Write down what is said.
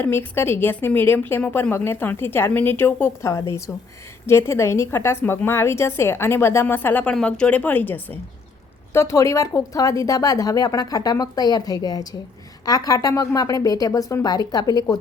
Mix કરી ગેસની medium flame ઉપર મગને 3થી 4 મિનિટ જેવું કૂક થવા દઈશું, જેથી દહીંની ખટાશ મગમાં આવી જશે અને બધા મસાલા પણ મગ જોડે ભળી જશે. તો થોડીવાર કૂક થવા દીધા બાદ હવે આપણા ખાટા મગ તૈયાર થઈ ગયા છે. આ ખાટા મગમાં આપણે 2 ટેબલસ્પૂન બારીક કાપેલી.